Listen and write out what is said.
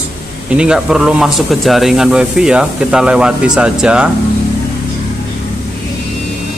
Ini nggak perlu masuk ke jaringan WiFi ya, kita lewati saja.